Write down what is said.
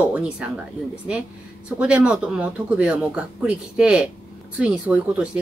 お兄さんが言うんですね。そこでもう徳兵衛はもうがっくり来て、ついにそういうことをして